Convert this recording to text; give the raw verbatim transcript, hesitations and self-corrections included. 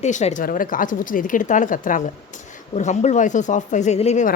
ஆகிடுச்சு. வர வர காசு பூச்சி எதுக்கு எடுத்தாலும் கத்துறாங்க. ஒரு ஹம்பிள் வாய்ஸோ சாஃப்ட் வாய்ஸோ எதுலேயுமே வர.